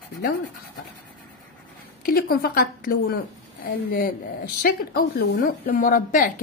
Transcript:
باللون الأخضر. يمكن لكم فقط تلونوا الشكل أو تلونوا المربع.